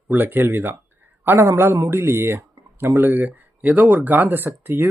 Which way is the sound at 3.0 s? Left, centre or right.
Right.